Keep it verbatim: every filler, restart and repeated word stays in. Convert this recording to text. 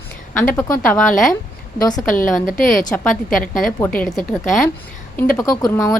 அந்த பக்கம் தவாவில் தோசைக்கல்லில் வந்துட்டு சப்பாத்தி திரட்டினதை போட்டு எடுத்துகிட்டு இருக்கேன். இந்த பக்கம் குருமாவும்.